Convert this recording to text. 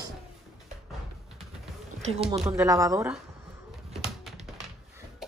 Tengo un montón de lavadora.